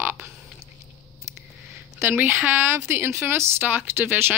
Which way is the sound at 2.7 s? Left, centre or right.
Right.